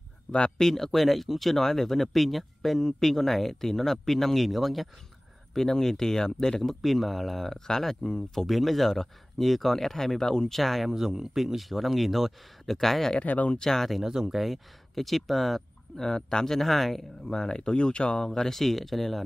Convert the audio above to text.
Và pin, quên đấy, cũng chưa nói về vấn đề pin nhé. Pin con này thì nó là pin 5000 các bác nhé. Pin 5000 thì đây là cái mức pin mà là khá là phổ biến bây giờ rồi. Như con S23 Ultra em dùng pin cũng chỉ có 5000 thôi. Được cái là S23 Ultra thì nó dùng cái chip 8 Gen 2 mà lại tối ưu cho Galaxy ấy, cho nên là.